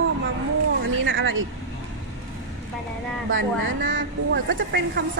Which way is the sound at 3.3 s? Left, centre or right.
Right.